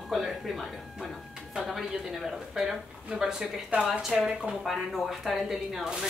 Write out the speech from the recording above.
Colores primarios. Bueno, falta amarillo, tiene verde, pero me pareció que estaba chévere como para no gastar el delineador.